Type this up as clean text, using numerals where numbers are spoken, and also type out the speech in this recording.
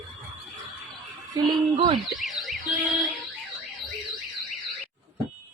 Feeling good.